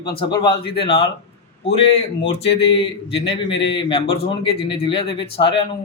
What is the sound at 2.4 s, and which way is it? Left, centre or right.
A man's voice, left.